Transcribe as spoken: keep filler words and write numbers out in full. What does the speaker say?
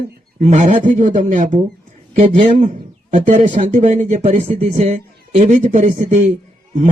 મારાથી જ હું તમને આપું કે જેમ અત્યારે શાંતિભાઈની જે પરિસ્થિતિ છે એવી જ પરિસ્થિતિ.